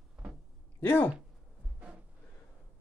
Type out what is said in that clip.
Yeah.